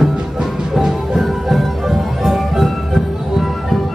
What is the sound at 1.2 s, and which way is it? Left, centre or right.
Music, centre.